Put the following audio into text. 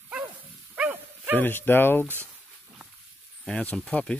Finished dogs and some puppies.